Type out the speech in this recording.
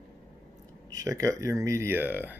Check out your media.